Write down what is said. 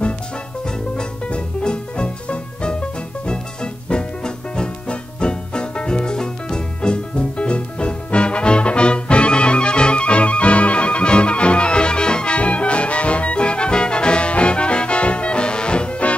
(no speech)